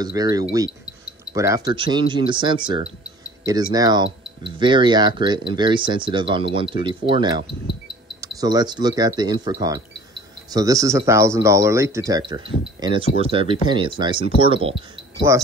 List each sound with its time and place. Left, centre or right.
0.0 s speech: centre